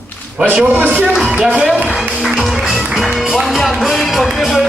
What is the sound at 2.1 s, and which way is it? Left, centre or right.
Music, centre.